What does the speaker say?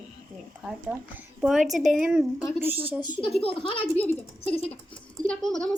Pardon. Bu arada benim Arkadaşlar 2 dakika oldu. Hala gidiyor video. Şaka şaka. 2 dakika olmadı ama.